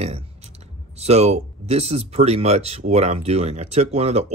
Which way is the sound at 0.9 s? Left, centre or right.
Centre.